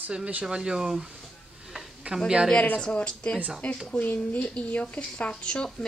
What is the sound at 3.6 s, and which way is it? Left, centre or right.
Speech, left.